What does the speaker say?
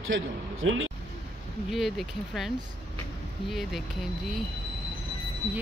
ये देखें फ्रेंड्स, ये देखें जी।